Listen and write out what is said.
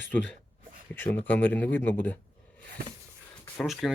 Тут, якщо на камері не видно буде, трошки.